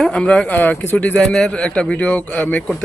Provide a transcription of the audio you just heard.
আমরা কিছু ডিজাইনের একটা ভিডিও মেক করতে।